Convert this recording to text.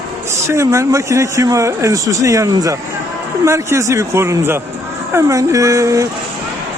Hemen makine kimya enstitüsünün yanında. Merkezi bir konumda. Hemen.